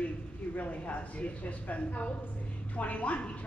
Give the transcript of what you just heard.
He really has. He's just been How old is he? 21. He